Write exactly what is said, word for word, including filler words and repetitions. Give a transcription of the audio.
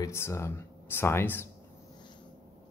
Its um, size.